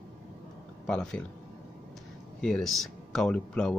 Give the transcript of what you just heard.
Falafel. Here is cauliflower.